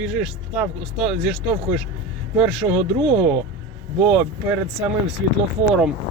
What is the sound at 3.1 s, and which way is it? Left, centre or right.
Speech, right.